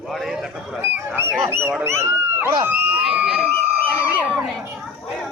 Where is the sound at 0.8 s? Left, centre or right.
Right.